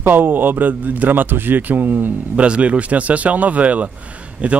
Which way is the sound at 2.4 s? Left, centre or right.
Right.